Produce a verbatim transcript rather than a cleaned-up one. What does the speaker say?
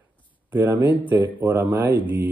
Veramente oramai di